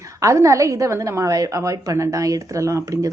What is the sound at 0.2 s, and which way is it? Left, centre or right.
A woman's voice, right.